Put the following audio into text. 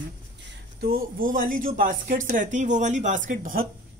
तो वो वाली जो बास्केट्स रहती हैं, वो वाली बास्केट बहुत